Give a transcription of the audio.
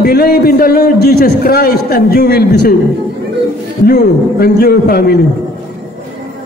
Believe in the Lord Jesus Christ and you will be saved. You and your family.